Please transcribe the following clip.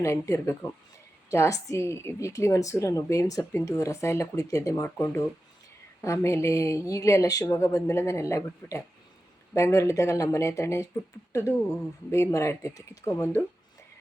ಅಂಟಿರಬೇಕು. ಜಾಸ್ತಿ weekly once ನಾನು ಬೇವಿನ ಸೊಪ್ಪಿಂದು ರಸ ಎಲ್ಲ ಕುಡಿತಿದ್ದೆ ಮಾಡಿಕೊಂಡು. ಆಮೇಲೆ ಈಗಲೇ ಎಲ್ಲ ಶಿವಮೊಗ್ಗ ಬಂದಮೇಲೆ ನಾನೆಲ್ಲ ಬಿಟ್ಬಿಟ್ಟೆ. ಬೆಂಗಳೂರಲ್ಲಿದ್ದಾಗ ನಮ್ಮ ಮನೆ ಹತ್ರನೇ ಪುಟ್ಟ ಪುಟ್ಟದು ಬೇವಿನ ಮರ ಇರ್ತಿತ್ತು, ಕಿತ್ಕೊಂಬಂದು.